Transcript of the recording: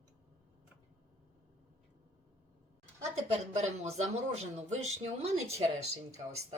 А тепер беремо заморожену вишню, у мене черешенька ось.